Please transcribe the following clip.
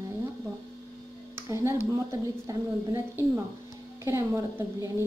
هنايا. Bon، هنا المرطب اللي تستعملوه البنات اما كريم مرطب يعني.